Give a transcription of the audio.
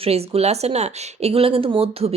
ড্রেসগুলো আছে না, এগুলো কিন্তু মধ্যবিত্ত।